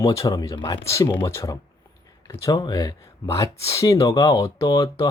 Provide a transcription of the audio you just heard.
뭐뭐처럼이죠. 마치 뭐뭐처럼. 그쵸? 예. 마치 너가 어떠어떠.